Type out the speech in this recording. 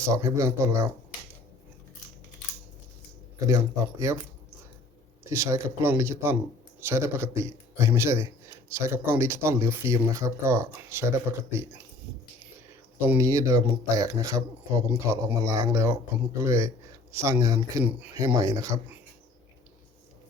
สอบให้เบื้องต้นแล้ว กระเดื่องปรับ F ที่ใช้กับกล้องดิจิตอลใช้ได้ปกติเอ้ยไม่ใช่ดิใช้กับกล้องดิจิตอลหรือฟิล์มนะครับ ก็ใช้ได้ปกติ ตรงนี้เดิมมันแตกนะครับ พอผมถอดออกมาล้างแล้ว ผมก็เลยสร้างงานขึ้นให้ใหม่นะครับ